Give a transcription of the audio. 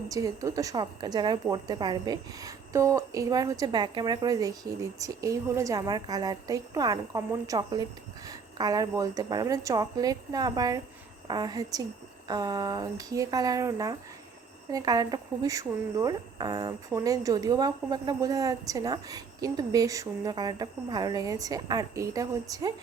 যেহেতু, তো সব জায়গায় পরতে পারবে। তো এইবার হচ্ছে ব্যাক ক্যামেরা করে দেখিয়ে দিচ্ছি। এই হলো জামার কালারটা, একটু uncommon chocolate colour বলতে পারো, মানে চকলেট না আবার হচ্ছে ঘিয়ে কালারও না, মানে কালারটা খুবই সুন্দর। ফোনে যদিও বা খুব একটা বোঝা যাচ্ছে না, কিন্তু বেশ সুন্দর কালারটা, খুব ভালো লেগেছে। আর এইটা হচ্ছে।